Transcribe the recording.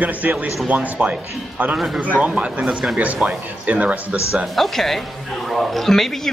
Gonna see at least one spike. I don't know who from, but I think there's gonna be a spike in the rest of the set. Okay. Maybe you.